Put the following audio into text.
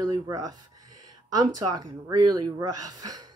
Really rough. I'm talking really rough.